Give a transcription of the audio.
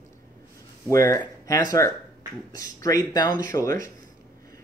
Where hands are straight down the shoulders.